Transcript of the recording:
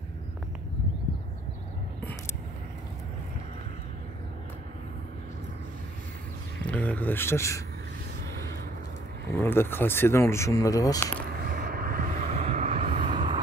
Evet arkadaşlar. Bunlarda kalsiyeden oluşumları var.